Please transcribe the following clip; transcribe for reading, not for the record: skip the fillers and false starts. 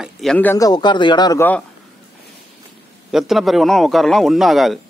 எங்கெங்கே உட்கார்றது இடம் இருக்கோ எத்தனை பேர் வேணாலும் உட்காரலாம், ஒன்றும் ஆகாது.